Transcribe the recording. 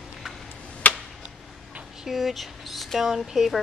Huge stone paver